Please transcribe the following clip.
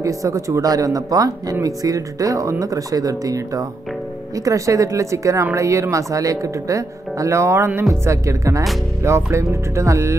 പീസൊക്കെ ചൂടാറി വന്നപ്പോൾ ഞാൻ മിക്സിയിലിട്ടിട്ട് ഒന്ന് ക്രഷ് ചെയ്തെടുത്തിന് കേട്ടോ. ഈ ക്രഷ് ചെയ്തിട്ടുള്ള ചിക്കൻ നമ്മൾ ഈ ഒരു മസാലയൊക്കെ ഇട്ടിട്ട് നല്ലോണം ഒന്ന് മിക്സ് ആക്കി എടുക്കണേ. ലോ ഫ്ലെയിമിലിട്ടിട്ട്.